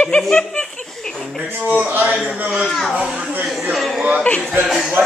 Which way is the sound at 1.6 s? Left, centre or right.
Right.